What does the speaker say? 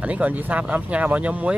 អានេះក៏ជាសារផ្ដាំផ្ញើរបស់ខ្ញុំមួយ។